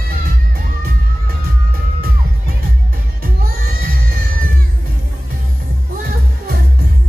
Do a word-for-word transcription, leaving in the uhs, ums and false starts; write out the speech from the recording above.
Wow.